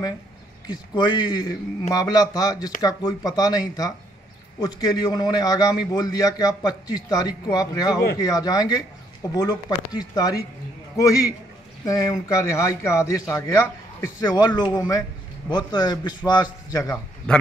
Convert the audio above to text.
में कि कोई मामला था जिसका कोई पता नहीं था, उसके लिए उन्होंने आगामी बोल दिया कि आप 25 तारीख को आप रिहा होके आ जाएंगे, और वो लोग 25 तारीख को ही उनका रिहाई का आदेश आ गया। इससे और लोगों में बहुत विश्वास जगा।